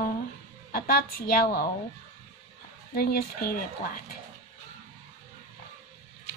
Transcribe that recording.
I thought it's yellow. Then just paint it black.